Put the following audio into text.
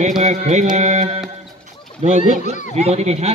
Kramer, Kramer. No good. Rebound ni.